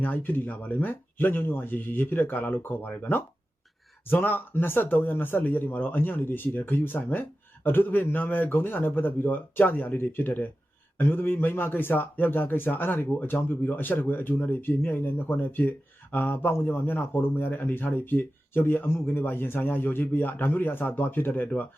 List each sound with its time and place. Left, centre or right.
0.0 s a man's voice: left